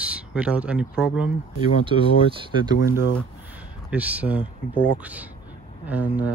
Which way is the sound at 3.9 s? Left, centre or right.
Centre.